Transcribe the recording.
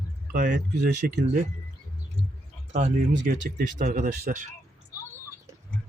Gayet güzel şekilde tahliyemiz gerçekleşti arkadaşlar.